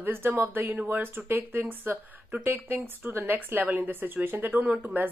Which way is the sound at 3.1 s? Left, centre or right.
Right.